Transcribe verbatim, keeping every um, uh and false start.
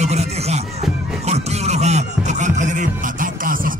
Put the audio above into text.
Kunatija Jorge Bruja, Tocan Pataka.